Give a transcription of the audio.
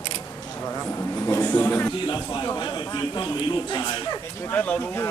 ขอบคุณครับ ที่เราฝากไว้ก็คือต้องมีลูกชาย คือถ้าเรารู้